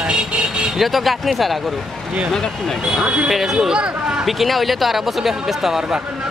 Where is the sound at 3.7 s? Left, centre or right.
Right.